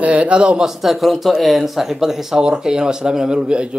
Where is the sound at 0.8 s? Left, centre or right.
Centre.